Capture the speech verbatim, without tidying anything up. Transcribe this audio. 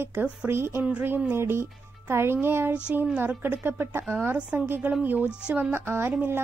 Free എൻട്രിയും നേടി. കഴിഞ്ഞയാഴ്ചയും നറുക്കെടുക്കപ്പെട്ട ആറ് സംഖ്യകളും യോജിച്ചു വന്ന ആരുമില്ലാ.